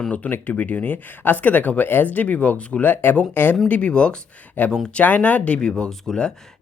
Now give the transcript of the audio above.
নতুন একটি ভিডিও নিয়ে। আজকে দেখাবো এসডিবি বক্সগুলো এবং এমডিবি বক্স এবং চায়না ডিবি বক্সগুলো।